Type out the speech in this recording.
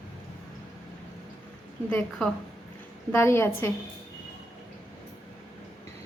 দেখো, দাঁড়িয়ে আছে।